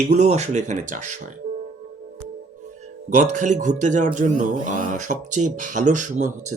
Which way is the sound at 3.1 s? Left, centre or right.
Right.